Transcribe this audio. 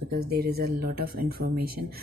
Because there is a lot of information.